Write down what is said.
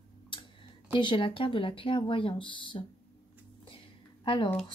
Et j'ai la carte de la clairvoyance. Alors,